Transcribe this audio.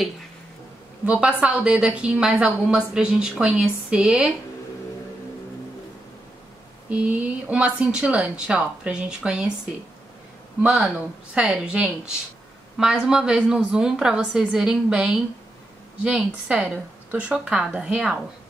Vou passar o dedo aqui em mais algumas pra gente conhecer. E uma cintilante, ó, pra gente conhecer. Mano, sério, gente. Mais uma vez no zoom pra vocês verem bem. Gente, sério, tô chocada, real.